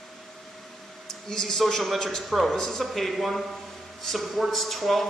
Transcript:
Easy Social Metrics Pro. This is a paid one. Supports 12